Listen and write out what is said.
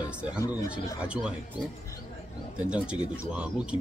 좋아했어요. 한국 음식을 다 좋아했고 된장찌개도 좋아하고.